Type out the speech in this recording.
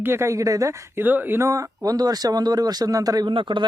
ನುಗ್ಗೆಕಾಯಿ ಗಿಡ ಇದೆ. ಇದು ಇನ್ನೂ ಒಂದು ವರ್ಷ, 1.5 ವರ್ಷದ ನಂತರ ಇವನ್ನ ಕಡ್ದ.